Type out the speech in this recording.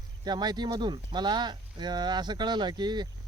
त्या माहितीमधून मला असं कळलं की.